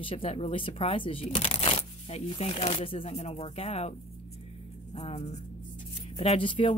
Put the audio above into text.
That really surprises you, that you think, oh, this isn't going to work out. But I just feel